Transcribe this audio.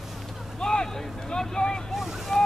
One.